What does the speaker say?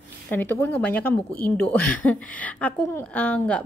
Dan itu pun kebanyakan buku Indo. Aku nggak.